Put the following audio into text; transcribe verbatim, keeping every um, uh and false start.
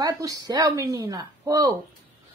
Vai pro céu, menina. Oh!